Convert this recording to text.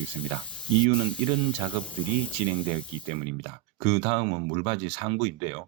있습니다. 이유는 이런 작업들이 진행되었기 때문입니다. 그 다음은 물받이 상부인데요.